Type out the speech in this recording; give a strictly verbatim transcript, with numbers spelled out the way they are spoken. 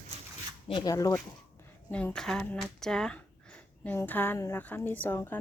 นี่ก็รถหนึ่งคันนะจ๊ะหนึ่งคันแล้วคันที่สองคัน